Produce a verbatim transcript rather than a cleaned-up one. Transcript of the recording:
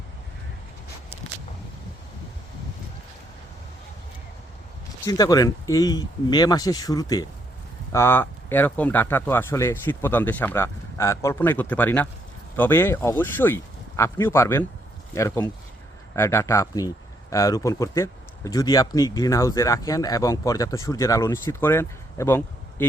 চিন্তা করেন, এই মে মাসের শুরুতে এরকম ডাটা তো আসলে শীতপ্রধান দেশে আমরা কল্পনাই করতে পারি না। তবে অবশ্যই আপনিও পারবেন এরকম ডাটা আপনি রোপণ করতে, যদি আপনি গ্রিন হাউসে রাখেন এবং পর্যাপ্ত সূর্যের আলো নিশ্চিত করেন এবং এই।